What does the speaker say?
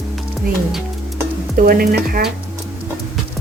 นี่ ตัวหนึ่งนะคะ